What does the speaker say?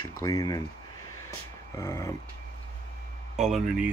And clean, and all underneath.